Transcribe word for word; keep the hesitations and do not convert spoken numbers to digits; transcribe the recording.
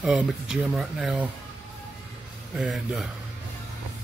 Uh, I'm at the gym right now, and uh,